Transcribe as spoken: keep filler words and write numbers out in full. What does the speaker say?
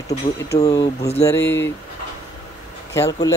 একটু একটু বুঝলেরই খেয়াল করলে।